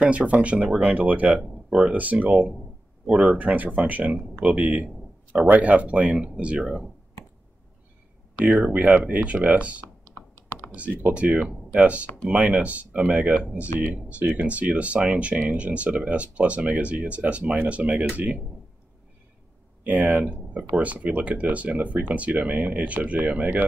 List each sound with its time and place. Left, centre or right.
0.0 s speech: right
1.4 s speech: centre
1.9 s speech: right
3.3 s speech: right
6.6 s speech: centre
8.4 s speech: right
19.8 s speech: right